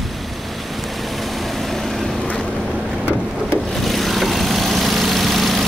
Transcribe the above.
(no speech)